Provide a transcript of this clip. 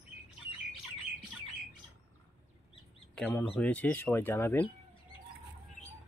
কেমন হয়েছে সবাই জানাবেন।